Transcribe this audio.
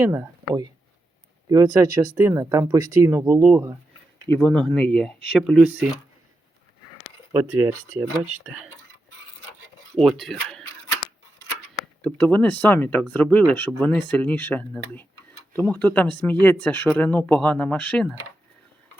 Ой. І оця частина, там постійно волога, і воно гниє. Ще плюс і отверстие, бачите? Отвір. Тобто вони самі так зробили, щоб вони сильніше гнили. Тому хто там сміється, що Рено погана машина,